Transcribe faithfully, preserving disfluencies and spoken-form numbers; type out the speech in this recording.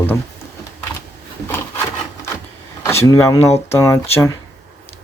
Aldım. Şimdi ben bunu alttan açacağım.